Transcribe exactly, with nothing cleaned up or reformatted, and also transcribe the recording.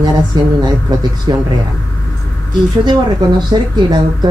Haciendo una desprotección real. Y yo debo reconocer que la doctora